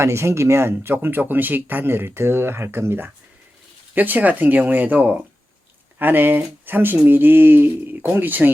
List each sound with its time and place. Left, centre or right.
0.0 s speech: right
3.9 s speech: right